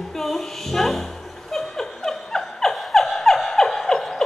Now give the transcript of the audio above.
Proszę.